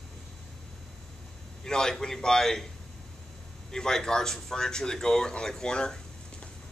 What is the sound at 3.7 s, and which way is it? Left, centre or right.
Speech, centre.